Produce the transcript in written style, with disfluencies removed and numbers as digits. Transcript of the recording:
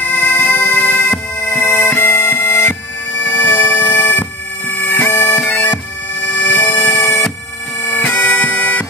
(no speech)